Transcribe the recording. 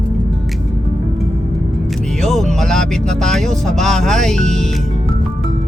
Yun, malapit na tayo sa bahay.